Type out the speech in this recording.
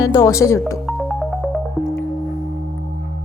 ദോശ ചുട്ടു.